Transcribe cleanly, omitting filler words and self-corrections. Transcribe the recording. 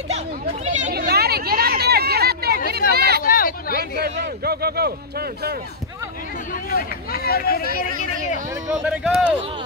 You got it. Get up there. Get up there. Get it back. Run, run, run. Go, go, go. Turn, turn. Get it, get it, get it, get it. Let it go, let it go.